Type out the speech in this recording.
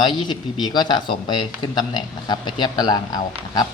120 PB ก็สะสมไปขึ้นตำแหน่งนะครับ ไปเทียบตารางเอานะครับ